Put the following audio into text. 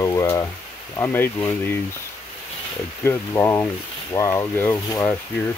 I made one of these a good long while ago last year.